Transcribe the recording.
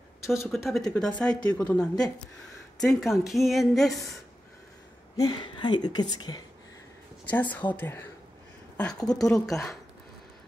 朝食食べてくださいっていうことなんで、全館禁煙です。ね、はい、受付。ジャズホテル。あ、ここ撮ろうか。